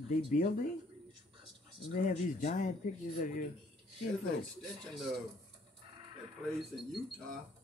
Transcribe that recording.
They building? And they have these giant pictures of your There's an extension of that place in Utah.